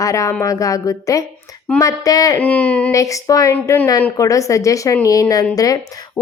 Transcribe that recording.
ಆರಾಮಾಗಾಗುತ್ತೆ. ಮತ್ತು next point ನಾನು ಕೊಡೋ ಸಜೆಷನ್ ಏನಂದರೆ.